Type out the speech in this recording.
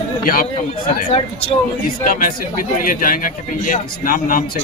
ये आपका मकसद है। तो इसका मैसेज भी तो ये जाएगा कि भाई ये इस्लाम नाम से।